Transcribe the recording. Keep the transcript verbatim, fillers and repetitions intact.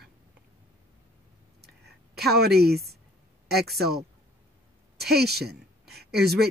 Cowardly's Exultation is written.